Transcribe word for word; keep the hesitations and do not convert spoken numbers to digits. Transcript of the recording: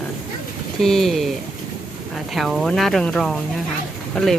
ที่ แถวหน้าเรืองรองนะคะ ก็เลย